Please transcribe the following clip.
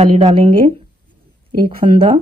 जाली डालेंगे, एक फंदा।